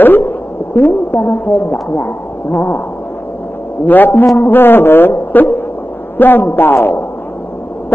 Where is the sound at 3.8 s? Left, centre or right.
Left.